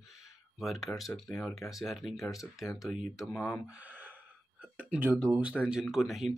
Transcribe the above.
Work कर सकते हैं और कैसे अर्निंग कर सकते हैं। तो ये तमाम जो दोस्त हैं जिनको नहीं।